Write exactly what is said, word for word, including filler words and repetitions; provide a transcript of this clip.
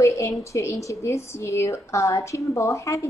We aim to introduce you a trimmable heavy.